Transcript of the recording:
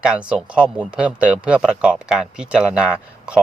การส่งข้อมูลเพิ่มเติมเพื่อประกอบการพิจารณาข